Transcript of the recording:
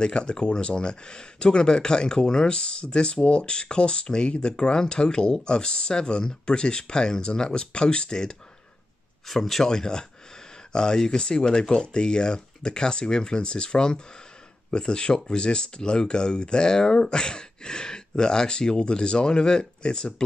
They cut the corners on it. Talking about cutting corners, this watch cost me the grand total of £7 British pounds, and that was posted from China. You can see where they've got the Casio influences from, with the Shock Resist logo there. That actually all the design of it. It's a